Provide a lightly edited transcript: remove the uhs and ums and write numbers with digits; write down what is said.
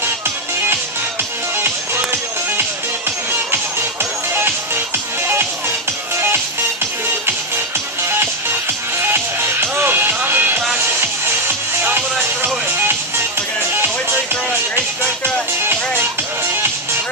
No, stop it flashing. Not when I throw it. Okay, wait till you throw it. Ready? Go throw it. Ready.